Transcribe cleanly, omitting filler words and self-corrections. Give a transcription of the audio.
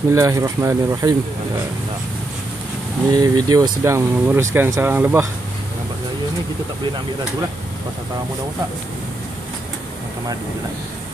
Bismillahirrahmanirrahim. Ni video sedang menguruskan sarang lebah. Nampak saya ni kita tak boleh nak ambil ratu lah, pasal sarang mudah rosak. Makan madu je lah.